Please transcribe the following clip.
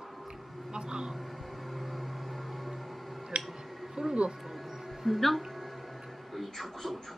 마스카라. 대박. 소름 돋았어. 진짜? 이 초코송.